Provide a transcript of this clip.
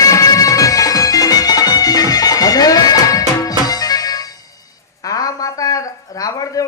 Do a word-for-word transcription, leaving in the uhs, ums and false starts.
અને આ માતા રાવણદેવ.